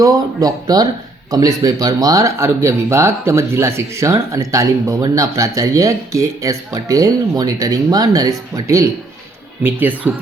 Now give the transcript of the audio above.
Doctor કમલેશભાઈ પરમાર, આરોગ્ય વિભાગ તેમજ જિલ્લા શિક્ષણ અને તાલીમ ભવનના પ્રાચાર્ય કે.એસ. પટેલ, મોનિટરિંગમાં નરેશ પટેલ, મિતેશ.